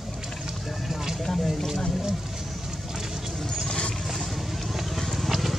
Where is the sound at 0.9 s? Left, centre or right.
Centre.